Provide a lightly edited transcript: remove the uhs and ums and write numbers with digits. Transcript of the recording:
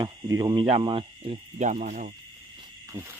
ดีที่ผมมีย่ามมาย่ามมานะครับ